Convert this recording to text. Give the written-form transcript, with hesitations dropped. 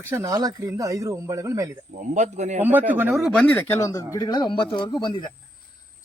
4ರಿಂದ 5 ಒಂಬಳೆಗಳ ಮೇಲಿದೆ. 9 ಗೊನೆ. 9 ಗೊನೆವರೆಗೂ ಬಂದಿದೆ. ಕೆಲವೊಂದು ಗಿಡಗಳಲ್ಲಿ 9ವರೆಗೂ ಬಂದಿದೆ.